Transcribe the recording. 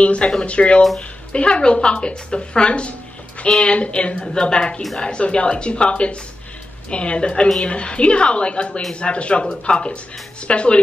Type of material. They have real pockets, the front and in the back, you guys. So if you got like two pockets, and I mean, you know how like us ladies have to struggle with pockets, especially when